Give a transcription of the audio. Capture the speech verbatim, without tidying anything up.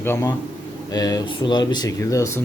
Ama e, sular bir şekilde ısınıyor.